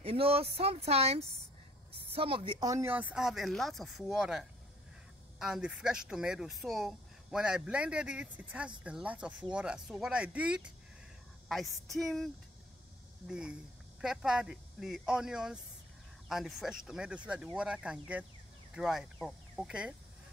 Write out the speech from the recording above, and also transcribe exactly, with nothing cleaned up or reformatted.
You know, sometimes some of the onions have a lot of water and the fresh tomato. So when I blended it, it has a lot of water. So what I did, I steamed the pepper, the, the onions, and the fresh tomato so that the water can get dried up, okay?